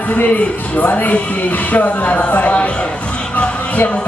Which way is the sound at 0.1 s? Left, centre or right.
Left.